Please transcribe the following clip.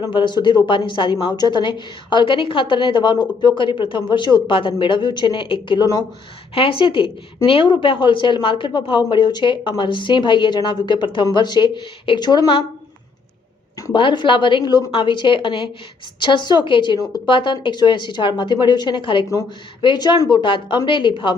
વર્ષ સુધી રોપાની સારી માવજત અને ઓર્ગેનિક ખાતર અને દવાનો ઉપયોગ કરી પ્રથમ વર્ષે ઉત્પાદન મેળવ્યું છે અને 1 કિલોનો 80થી 90 રૂપિયા હોલસેલ માર્કેટમાં ભાવ મળ્યો છે. અમરસિંહભાઈએ જણાવ્યું કે પ્રથમ વર્ષે એક છોડમાં 12 ફ્લાવરિંગ લૂમ આવી છે અને 600 કેજીનું ઉત્પાદન 180 ઝાડમાંથી મળ્યું છે અને ખારેકનું વેચાણ બોટાદ, અમરેલી, ભાવ.